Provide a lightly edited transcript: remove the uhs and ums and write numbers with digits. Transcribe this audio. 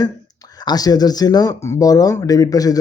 80,000 ছিল বড় ডেবিট পাশে।